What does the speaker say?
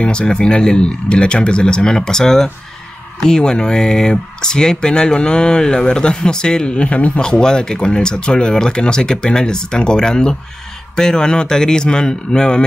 Vimos en la final de la Champions de la semana pasada. Y bueno, si hay penal o no, la verdad no sé, la misma jugada que con el Sassuolo, de verdad que no sé qué penales están cobrando. Pero anota Griezmann nuevamente.